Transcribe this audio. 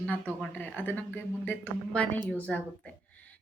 ತೊಗೊಂಡ್ರೆ ಅದು ನಮಗೆ ಮುಂದೆ ತುಂಬಾ ಯೂಸ್ ಆಗುತ್ತೆ.